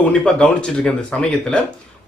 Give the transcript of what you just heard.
உன்னிப்பா கவனிச்சிட்டு இருக்க அந்த சமயத்துல.